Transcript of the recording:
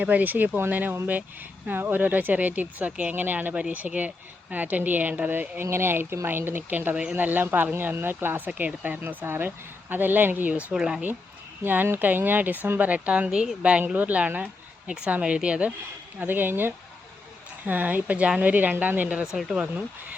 പരീക്ഷയ്ക്ക് പോകുന്നതിന് മുമ്പേ ഓരോരോ ചെറിയ ടിപ്സൊക്കെ, എങ്ങനെയാണ് പരീക്ഷയ്ക്ക് അറ്റൻഡ് ചെയ്യേണ്ടത്, എങ്ങനെയായിരിക്കും മൈൻഡ് നിൽക്കേണ്ടത് എന്നെല്ലാം പറഞ്ഞു തന്ന് ക്ലാസ്സൊക്കെ എടുത്തായിരുന്നു സാറ്. അതെല്ലാം എനിക്ക് യൂസ്ഫുള്ളായി. ഞാൻ കഴിഞ്ഞ ഡിസംബർ 8-ാം തീയതി ബാംഗ്ലൂരിലാണ് എക്സാം എഴുതിയത്. അത് കഴിഞ്ഞ് ഇപ്പോൾ ജാനുവരി 2-ാം തീയതി എന്റെ റിസൾട്ട് വന്നു.